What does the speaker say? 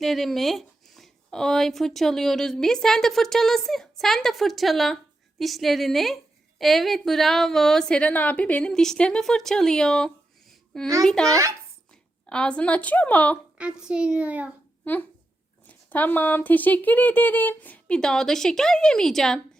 Dişlerimi. Ay, fırçalıyoruz biz. Sen de fırçalasın. Sen de fırçala dişlerini. Evet, bravo. Seren abi benim dişlerimi fırçalıyor. Bir daha. Ağzını açıyor mu? Açıyor. Tamam, teşekkür ederim. Bir daha da şeker yemeyeceğim.